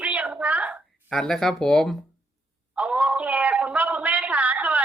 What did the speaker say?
หรือยังคะ อัดแล้วครับผม โอเค คุณพ่อคุณแม่คะสวั